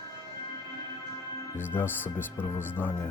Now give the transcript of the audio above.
I zdasz sobie sprawozdanie.